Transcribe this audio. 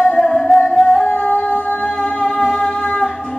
La la la.